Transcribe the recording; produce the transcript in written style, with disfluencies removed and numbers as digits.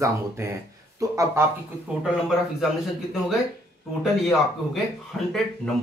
होते हैं। तो अब आपकी total number of examination कितने हो गए, टोटल ये आपके हो गए 100 नंबर।